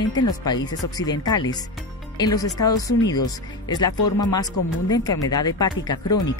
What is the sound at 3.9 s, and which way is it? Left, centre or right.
Speech, left.